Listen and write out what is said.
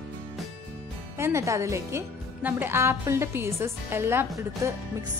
എന്നിട്ട് അതിലേക്ക് നമ്മുടെ ആപ്പിളിന്റെ പീസസ് എല്ലാം എടുത്ത് മിക്സ്.